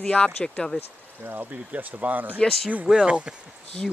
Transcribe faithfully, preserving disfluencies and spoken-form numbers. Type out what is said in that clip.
The object of it. Yeah, I'll be the guest of honor. Yes, you will. You.